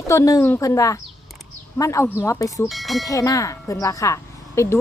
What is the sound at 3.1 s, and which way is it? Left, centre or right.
Speech, centre.